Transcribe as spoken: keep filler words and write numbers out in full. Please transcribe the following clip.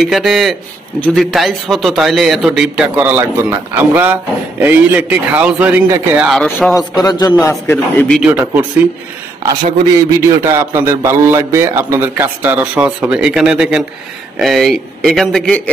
এখানে যদি টাইলস হতো তাহলে এত ডিপটা করা লাগতো না। আমরা এই ইলেকট্রিক হাউস ওয়ারিংটাকে আরো সহজ করার জন্য আজকের এই ভিডিওটা করছি। আশা করি এই ভিডিওটা আপনাদের ভালো লাগবে, আপনাদের কাজটা আরো সহজ হবে। এখানে দেখেন, এই এখান থেকে।